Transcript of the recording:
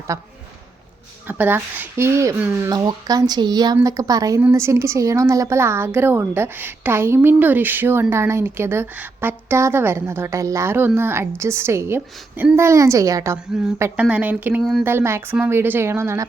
കേട്ടോ. അപ്പോൾ ദാ ഈ നോക്കാൻ ചെയ്യാം എന്നൊക്കെ പറയുന്നതെന്ന് വെച്ചാൽ എനിക്ക് ചെയ്യണമെന്നുള്ള പോലെ ആഗ്രഹമുണ്ട്. ടൈമിന്റെ ഒരു ഇഷ്യൂ കൊണ്ടാണ് എനിക്കത് പറ്റാതെ വരുന്നത് കേട്ടോ. എല്ലാവരും ഒന്ന് അഡ്ജസ്റ്റ് ചെയ്യും. എന്തായാലും ഞാൻ ചെയ്യാം കേട്ടോ. പെട്ടെന്ന് തന്നെ എനിക്കിനി എന്തായാലും മാക്സിമം വീഡിയോ ചെയ്യണമെന്നാണ്.